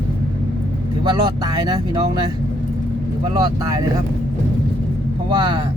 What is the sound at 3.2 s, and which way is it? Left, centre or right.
Speech, centre.